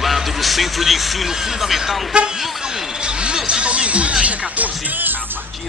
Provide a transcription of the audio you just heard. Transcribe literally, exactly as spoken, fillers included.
Lado do Centro de Ensino Fundamental número um, neste domingo, dia quatorze, a partir